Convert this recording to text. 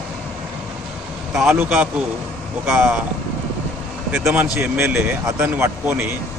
తాలూకాకు ఒక పెద్ద మనిషి ఎమ్మెల్యే, అతన్ని పట్టుకొని.